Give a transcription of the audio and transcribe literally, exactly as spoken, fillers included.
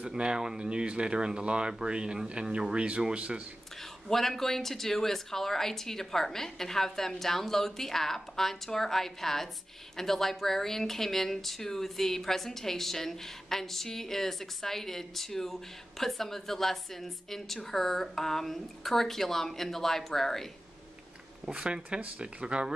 It now in the newsletter and the library and, and your resources? What I'm going to do is call our I T department and have them download the app onto our iPads. And the librarian came into the presentation, and she is excited to put some of the lessons into her um, curriculum in the library. Well, fantastic. Look, I